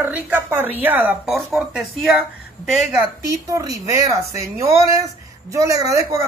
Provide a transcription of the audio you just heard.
Rica parrillada por cortesía de Gatito Rivera. Señores, yo le agradezco a